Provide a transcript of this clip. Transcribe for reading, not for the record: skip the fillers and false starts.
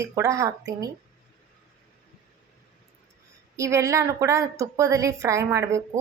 ಕೂಡ ಹಾಕ್ತೀನಿ. ಇವೆಲ್ಲನೂ ಕೂಡ ತುಪ್ಪದಲ್ಲಿ ಫ್ರೈ ಮಾಡಬೇಕು.